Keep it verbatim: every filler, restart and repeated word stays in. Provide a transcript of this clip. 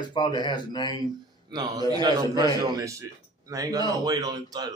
Fought that has a name. No, he ain't got no pressure on this shit. No, ain't got no, no weight on his title.